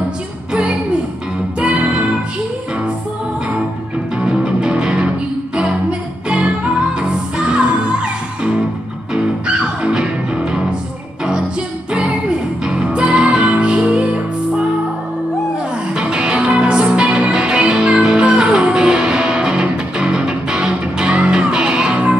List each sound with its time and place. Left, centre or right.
0.5 s music: centre
4.2 s music: centre
12.6 s music: centre
15.9 s music: centre